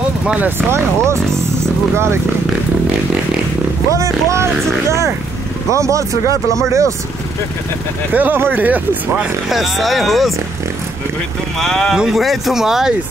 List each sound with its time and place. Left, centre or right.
0.6 s speech: right
3.9 s speech: right
8.1 s speech: right
9.2 s speech: centre
11.6 s speech: centre